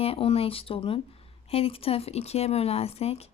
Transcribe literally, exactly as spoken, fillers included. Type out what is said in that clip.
ona eşit olur. Her iki tarafı ikiye bölersek.